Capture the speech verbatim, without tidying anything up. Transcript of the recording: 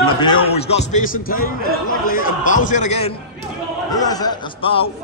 Nabil, he's got space and time. It's lovely. And Bal's there again. Who is it? It's Bal.